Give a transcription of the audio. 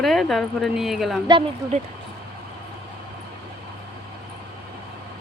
তারপরে নিয়ে গেলাম। আমি দূরে থাকি।